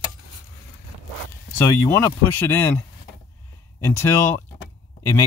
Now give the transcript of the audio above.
So you want to push it in until it makes